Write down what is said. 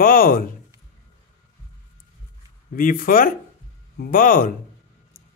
Ball. B for ball.